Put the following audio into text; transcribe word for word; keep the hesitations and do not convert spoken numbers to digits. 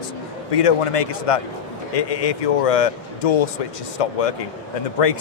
But you don't want to make it so that if your uh, door switches stop working and the brakes